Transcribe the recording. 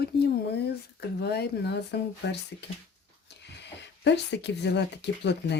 Сьогодні ми закриваємо на зиму персики. Персики взяла такі плотненькі.